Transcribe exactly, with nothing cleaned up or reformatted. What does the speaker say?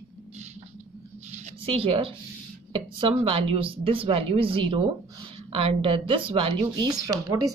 See here, at some values, this value is zero, and uh, this value is from, what is